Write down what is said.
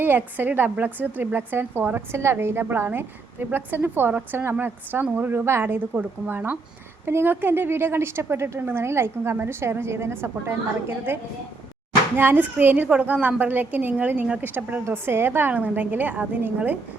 XL, XXL, XXL, 4XL available ആണ്. XXXL, 4XL നമ്മൾ extra 100 രൂപ ആഡ് ചെയ്ത് കൊടുക്കും വേണം. അപ്പോൾ നിങ്ങൾക്ക് എന്റെ വീഡിയോ കണ്ട് ഇഷ്ടപ്പെട്ടിട്ടുണ്ടെന്നുണ്ടെങ്കിൽ ലൈക്കും കമൻറ്റും ഷെയറും ചെയ്ത് എന്നെ സപ്പോർട്ട് ചെയ്യാൻ മറക്കരുത്. ഞാൻ സ്ക്രീനിൽ കൊടുക്കുന്ന നമ്പറിലേക്ക് നിങ്ങൾക്ക് ഇഷ്ടപ്പെട്ട ഡ്രസ്സ് ഏതാണെന്നുണ്ടെങ്കിൽ അത് നിങ്ങൾ